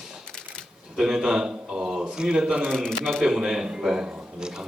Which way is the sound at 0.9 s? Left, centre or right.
Centre.